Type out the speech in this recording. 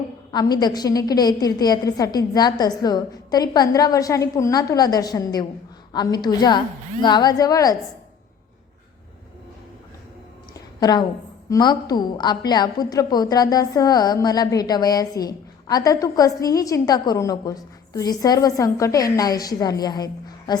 आम्ही दक्षिणेकडे तीर्थयात्रेसाठी जात असलो तरी 15 वर्षांनी पुन्हा तुला दर्शन देऊ. आम्ही तुझ्या गावाजवळच राहू. मग तू आपल्या पुत्रपौत्रादासह मला भेटावयास ये. आता तू कसलीही चिंता करू नकोस. तुझी सर्व संकटे नाहीशी झाली आहेत.